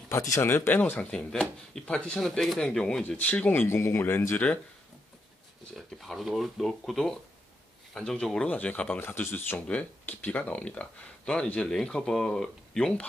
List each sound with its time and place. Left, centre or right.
0.1 s speech: left
0.4 s speech: left
1.1 s speech: centre
2.2 s speech: centre
3.2 s speech: left
3.6 s speech: left
5.8 s speech: centre
8.5 s speech: left
9.0 s speech: left
10.0 s speech: left; by 12.9 s centre